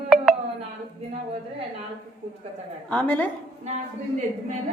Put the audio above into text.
4 ದಿನ ಹೋದ್ರೆ 4 ಕೂತ್ಕೋತವೆ. ಆಮೇಲೆ? 4ರಿಂದ ಎದ್ಮೇಲೆ.